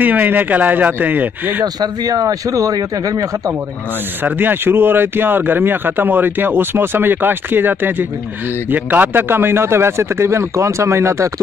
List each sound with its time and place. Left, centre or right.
0.0 s speech: right
1.6 s speech: right
4.2 s a man's voice: right